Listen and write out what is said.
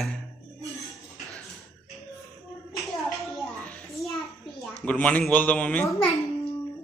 Good morning बोल दो mummy.